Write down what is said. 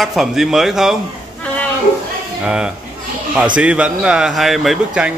Tác phẩm gì mới không? À, họa sĩ vẫn hay mấy bức tranh.